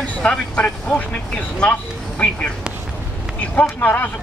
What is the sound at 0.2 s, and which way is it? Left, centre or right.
Speech, left.